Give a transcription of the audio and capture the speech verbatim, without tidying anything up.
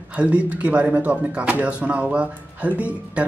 हल्दी के बारे में तो आपने काफ़ी ज़्यादा सुना होगा। हल्दी।